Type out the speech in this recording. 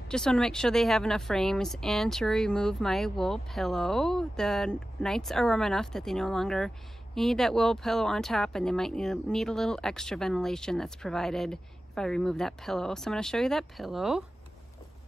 Just want to make sure they have enough frames and to remove my wool pillow. The nights are warm enough that they no longer need that wool pillow on top, and they might need a little extra ventilation that's provided if I remove that pillow. So I'm going to show you that pillow.